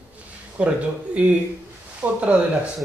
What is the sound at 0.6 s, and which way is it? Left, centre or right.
Speech, centre.